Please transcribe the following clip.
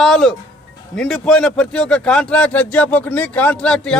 నిండిపోయిన ప్రతి ఒక్క కాంట్రాక్ట్ అధ్యాపకుడిని, కాంట్రాక్ట్.